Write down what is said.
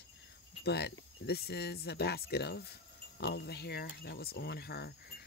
But this is a basket of all the hair that was on her.